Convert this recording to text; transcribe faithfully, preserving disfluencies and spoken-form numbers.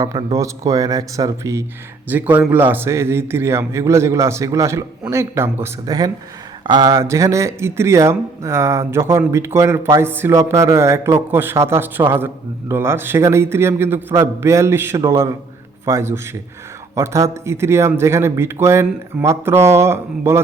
আপনার dose coin, XRP যে কয়েনগুলো আছে, এই যে ইথেরিয়াম, এগুলো যেগুলো আছে, এগুলো আসলে অনেক দাম করছে। দেখেন, যেখানে ইথেরিয়াম যখন বিটকয়েনের প্রাইস ছিল আপনার এক লক্ষ সাতাশশো হাজার ডলার, সেখানে ইথেরিয়াম কিন্তু প্রায় বিয়াল্লিশশো ডলার প্রাইস উঠছে। অর্থাৎ ইথেরিয়াম যেখানে বিটকয়েন মাত্র বলা।